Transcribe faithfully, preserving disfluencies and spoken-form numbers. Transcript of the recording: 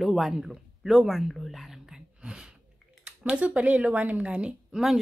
Lo one lo lo one lo lana mngani. Mase ubhalile lo one mngani manje.